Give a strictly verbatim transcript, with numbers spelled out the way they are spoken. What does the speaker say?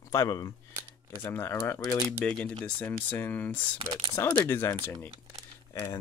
Five of them. Because I'm not, I'm not really big into The Simpsons, but some of their designs are neat. And